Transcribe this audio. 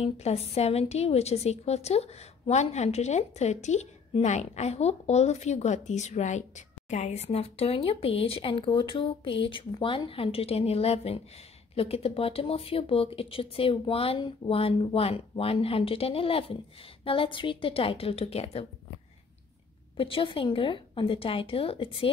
Plus 70, which is equal to 139. I hope all of you got these right. Guys, now turn your page and go to page 111. Look at the bottom of your book. It should say 111, 111. Now let's read the title together. Put your finger on the title. It says